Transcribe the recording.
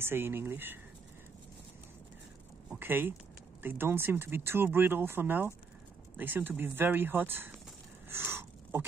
Say in English. Okay, they don't seem to be too brittle for now. They seem to be very hot.